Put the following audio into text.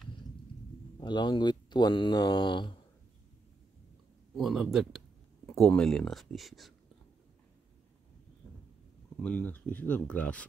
Along with one of that Commelina species. Commelina species of grass.